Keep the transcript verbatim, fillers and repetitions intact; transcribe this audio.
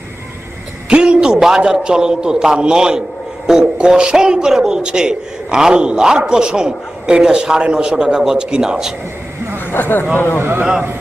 কিন্তু বাজার চলন্ত তা নয়। ও কসম করে বলছে, আল্লাহর কসম, এটা সাড়ে নশো টাকা গজ কিনা আছে।